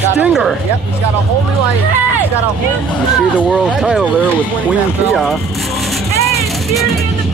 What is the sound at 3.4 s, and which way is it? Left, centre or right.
Speech, centre.